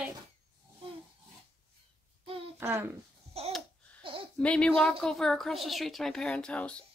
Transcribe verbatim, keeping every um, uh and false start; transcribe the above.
Um, made me walk over across the street to my parents' house.